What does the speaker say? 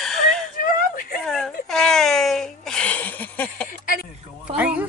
What is wrong? Hey. Are you